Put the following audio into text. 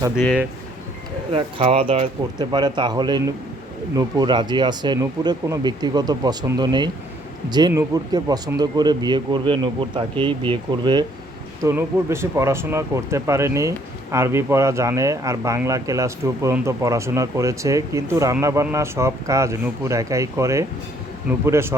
দিয়ে খাওয়া দাওয়া করতে পারে, তাহলে নূপুর রাজি আছে। নূপুরের কোনো ব্যক্তিগত পছন্দ নেই। যে নূপুরকে পছন্দ করে বিয়ে করবে, নূপুর তাকেই বিয়ে করবে। তো নূপুর বেশি পড়াশোনা করতে পারেনি, আরবি পড়া জানে আর বাংলা ক্লাস 2 পর্যন্ত পড়াশোনা করেছে, কিন্তু রান্নাবান্না সব কাজ নূপুর একাই করে। নূপুরের সব।